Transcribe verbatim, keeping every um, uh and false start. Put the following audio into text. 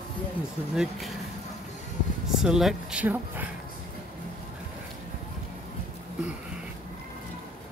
There's a big select shop.